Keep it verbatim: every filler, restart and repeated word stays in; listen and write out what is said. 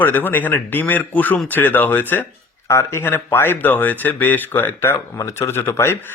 পরে দেখুন এখানে ডিমের কুসুম ছেড়ে দেওয়া হয়েছে, আর এখানে পাইপ দেওয়া হয়েছে বেশ কয়েকটা, মানে ছোট ছোট পাইপ।